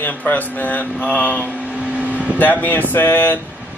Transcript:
Impressed, man. That being said,